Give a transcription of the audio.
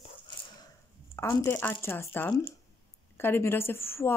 Am pe aceasta, care miroase foarte